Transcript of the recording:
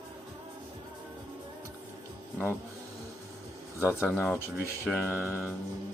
No, za cenę oczywiście.